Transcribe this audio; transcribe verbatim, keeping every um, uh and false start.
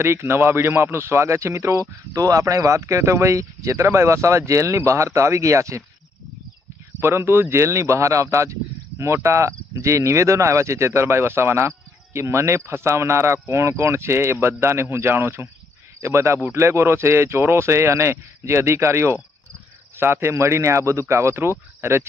એક નવા વિડીયોમાં આપનું સ્વાગત છે મિત્રો. તો આપણે વાત કરીએ તો ભાઈ, ચૈતરભાઈ વસાવા જેલની બહાર તો આવી ગયા છે, પરંતુ જેલની બહાર આવતા જ મોટા જે નિવેદનો આવ્યા છે ચૈતરભાઈ વસાવાના કે મને ફસાવનારા કોણ કોણ છે એ બધાને હું જાણું છું, એ બધા બુટલેગરો છે, ચોરો છે અને જે અધિકારીઓ સાથે મળીને આ બધું કાવતરું રચી.